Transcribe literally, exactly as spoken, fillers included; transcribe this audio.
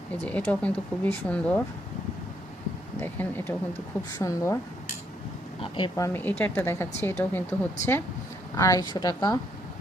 এই যে এটাও কিন্তু খুবই সুন্দর, দেখেন এটাও কিন্তু খুব সুন্দর। এরপর আমি এটা একটা দেখাচ্ছি, এটাও কিন্তু হচ্ছে আড়াইশো টাকা।